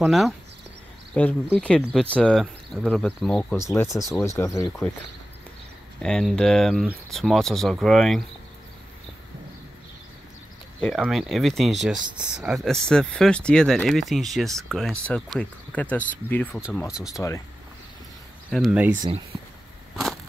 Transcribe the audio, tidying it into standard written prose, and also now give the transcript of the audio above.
For now, but we could put a little bit more because lettuce always go very quick, and tomatoes are growing. I mean, everything's just, it's the first year that everything's just growing so quick. Look at those beautiful tomatoes starting. Amazing.